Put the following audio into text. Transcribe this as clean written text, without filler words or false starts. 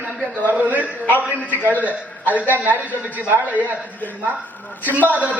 நம்பி அங்க வர்றது அப்படின்னு கழுத. அதுக்குதான் நரி சொல்லிச்சு, வாழை ஏன் அத்துச்சு தெரியுமா? சிம்மாசனத்துல.